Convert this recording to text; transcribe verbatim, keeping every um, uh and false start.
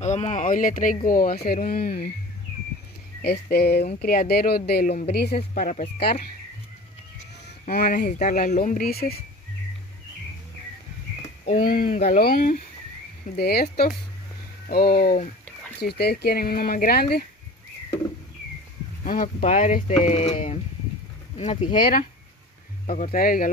Vamos, hoy le traigo a hacer un, este, un criadero de lombrices para pescar. Vamos a necesitar las lombrices, un galón de estos, o si ustedes quieren uno más grande. Vamos a ocupar este, una tijera para cortar el galón.